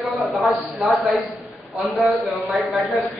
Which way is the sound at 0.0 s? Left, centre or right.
Centre.